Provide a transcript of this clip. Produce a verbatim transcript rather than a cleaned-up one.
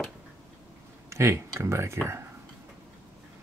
Hey, come back here.